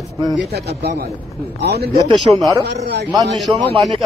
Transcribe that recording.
የተቀባ ማለት ነው። አሁን እንደውም የተሾመ አይደል? ማን የሾመው? ማን?